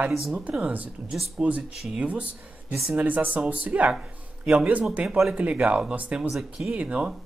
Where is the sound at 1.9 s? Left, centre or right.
Right.